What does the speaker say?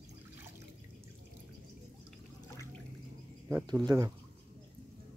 এবার তুলতে থাকো।